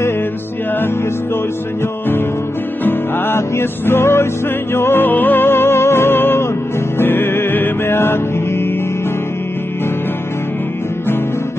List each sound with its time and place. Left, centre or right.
2.8 s music: left